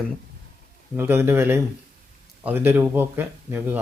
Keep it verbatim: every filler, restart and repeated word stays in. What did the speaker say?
നിങ്ങൾക്കതിന്റെ വിലയും അതിന്റെ രൂപമൊക്കെ നിങ്ങൾക്ക്.